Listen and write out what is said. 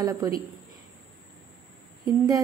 பொரி. இந்த